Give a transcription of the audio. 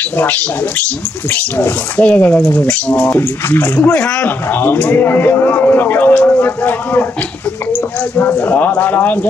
Dạ. Đó, đó, đó.